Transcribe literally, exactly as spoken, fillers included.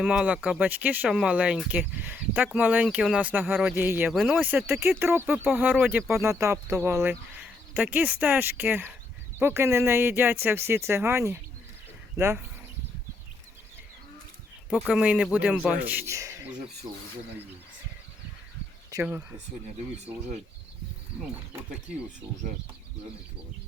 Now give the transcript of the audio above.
Мало кабачки, що маленькі. Так маленькі у нас на городі є. Виносять, такі тропи по городі понатаптували, такі стежки, поки не наїдяться всі цигані. Да? Поки ми і не будемо Ну, вже- бачити. Уже все, вже наїлися. Чого? Я сьогодні дивився, вже, ну, отакі ось вже, вже не трогать.